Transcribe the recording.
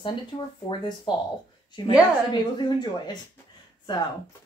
Send it to her for this fall. She might actually be able to enjoy it. So.